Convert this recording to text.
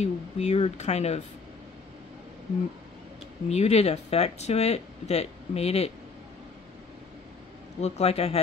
Weird kind of muted effect to it that made it look like I had